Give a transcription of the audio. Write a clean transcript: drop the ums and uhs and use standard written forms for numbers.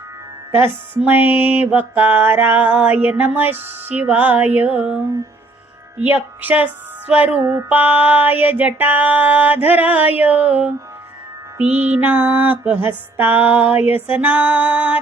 तस्मै वकाराय नमः शिवाय. यक्षस्वरूपाय जटाधराय पीनाकहस्ताय.